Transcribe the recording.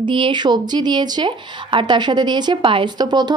দিয়ে সবজি দিয়েছে, আর তার সাথে দিয়েছে পায়েস। তো প্রথম